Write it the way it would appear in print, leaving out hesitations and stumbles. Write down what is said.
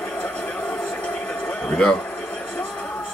Here we go.